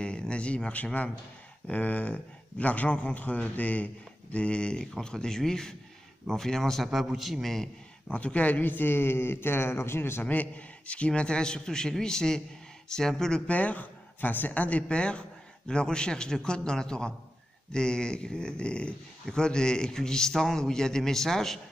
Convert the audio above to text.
Nazis, Marchemam, de l'argent contre des juifs. Bon, finalement, ça n'a pas abouti, mais en tout cas, lui était à l'origine de ça. Mais ce qui m'intéresse surtout chez lui, c'est un peu le père, enfin, c'est un des pères de la recherche de codes dans la Torah. Des codes équidistants où il y a des messages.